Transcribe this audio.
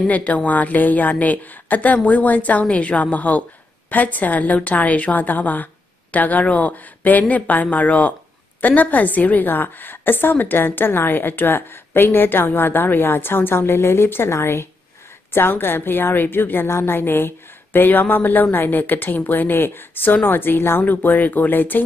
နှစ်တုန်းကလယ်ယာနဲ့အသက်မွေးဝမ်းကျောင်းတဲ့ရွာမဟုတ်ဖက်ခြံလုပ်ထားတဲ့ရွာသားပါ။ဒါကတော့ဘယ်နှစ်ပိုင်းမှာတော့သနပ်ဖက်ဈေးတွေကအဆမတန်တက်လာတဲ့အတွက်ပိန္နဲတောင်ရွာသားတွေကချောင်ချောင်လဲလဲလေးဖြစ်လာတယ်။ကျောင်းကန်ဘုရားတွေပြုပြင်လာနိုင်တယ်။ဘယ်ရွာမှမလုပ်နိုင်တဲ့ကထိန်ပွဲနဲ့ဆွမ်းတော်ကြီးလောင်းလှူပွဲတွေကိုလည်းချိန်